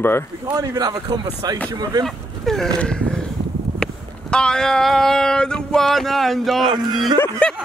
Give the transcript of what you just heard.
Bro. We can't even have a conversation with him. I am the one and only.